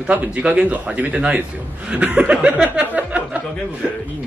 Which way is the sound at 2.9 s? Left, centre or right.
Centre.